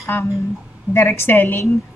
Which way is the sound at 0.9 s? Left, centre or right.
Left.